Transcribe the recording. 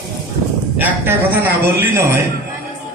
একটা কথা না বললেই নয়।